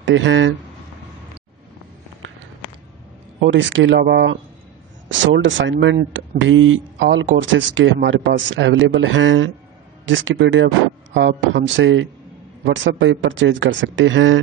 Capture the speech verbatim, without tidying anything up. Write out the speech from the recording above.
हैं। और इसके अलावा सोल्ड असाइनमेंट भी ऑल कोर्सेज़ के हमारे पास अवेलेबल हैं, जिसकी P D F आप हमसे व्हाट्सएप पर परचेज कर सकते हैं।